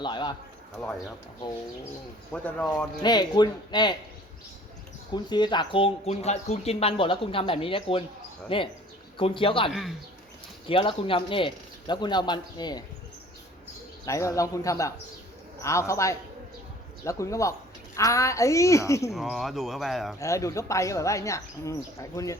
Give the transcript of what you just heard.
ร่อยป่ะ อร่อยครับ โอ้โห ว่าจะนอนไง นี่คุณนี่คุณซีศักดิ์คงคุณกินมันบดแล้วคุณทำแบบนี้นะคุณนี่คุณเคี้ยวก่อน เคี้ยวแล้วคุณทำนี่ แล้วคุณเอามันนี่ไหนลองคุณทำแบบเอาเข้าไป แล้วคุณก็บอกเอ้ย อ๋อดูเข้าไปเหรอ เออดูดเข้าไปก็แบบว่าเนี่ยคุณเนี่ย